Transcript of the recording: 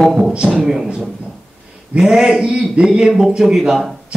본부 최동영 목사입니다. 왜 이 네 개의 목적이가?